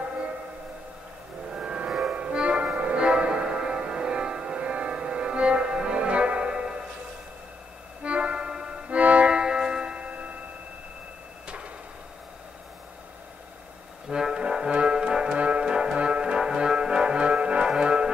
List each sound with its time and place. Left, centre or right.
1.5 s music: centre
8.0 s music: right
11.4 s a sound: right
14.0 s brass instrument: centre
17.6 s music: centre